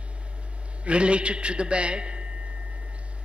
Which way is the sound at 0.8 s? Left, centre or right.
Right.